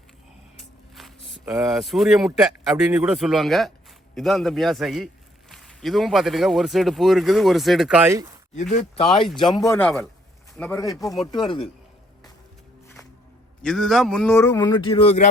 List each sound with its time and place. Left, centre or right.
1.0 s a sound: centre
1.5 s a man's voice: centre
9.5 s a man's voice: centre
13.6 s a man's voice: centre; by 15.3 s left